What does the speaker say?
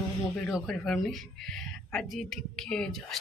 ମୁଁ ଭିଡ଼ିଓ କରିପାରୁନି। ଆଜି ଟିକେ ଜଷ୍ଟ।